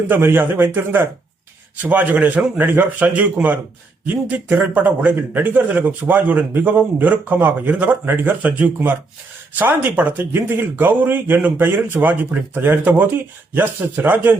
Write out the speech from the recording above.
மரியாதை வைத்திருந்தார். சிவாஜி கணேசனும் நடிகர் சஞ்சீவ் குமாரும். இந்தி திரைப்பட உலகில் நடிகர் திலகம் சிவாஜியுடன் மிகவும் நெருக்கமாக இருந்தவர் நடிகர் சஞ்சீவ் குமார். சாந்தி படத்தை இந்தியில் கௌரி என்னும் பெயரில் சிவாஜி பிலிம் தயாரித்த போது எஸ். ராஜேந்திர.